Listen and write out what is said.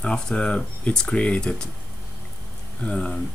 After it's created,